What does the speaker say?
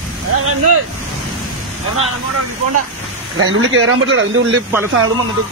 അതിന്റെ ഉള്ളിൽ കയറാൻ പറ്റില്ല. അതിന്റെ ഉള്ളിൽ പല സാധനങ്ങളും വന്നിട്ട്.